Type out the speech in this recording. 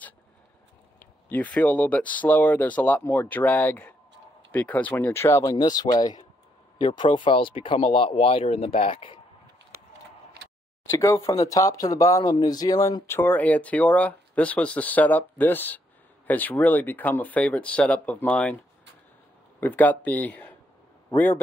You feel a little bit slower. There's a lot more drag because when you're traveling this way, your profiles become a lot wider in the back. To go from the top to the bottom of New Zealand, Tour Aotearoa, this was the setup. This has really become a favorite setup of mine. We've got the rear